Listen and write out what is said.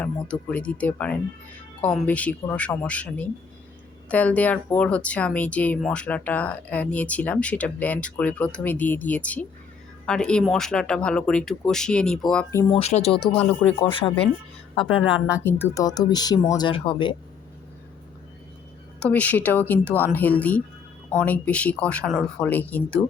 মতো করে দিতে পারেন, কম বেশি কোনো সমস্যা নেই। তেল দেওয়ার পর হচ্ছে আমি যে মশলাটা নিয়েছিলাম সেটা ব্লেন্ড করে প্রথমে দিয়ে দিয়েছি। আর এই মশলাটা ভালো করে একটু কষিয়ে নিব। আপনি মশলা যত ভালো করে কষাবেন আপনার রান্না কিন্তু তত বেশি মজার হবে। তবে সেটাও কিন্তু আনহেলদি, অনেক বেশি কষানোর ফলে কিন্তু।